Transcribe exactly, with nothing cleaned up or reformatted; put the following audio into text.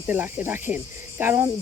রাখেন, কারণ।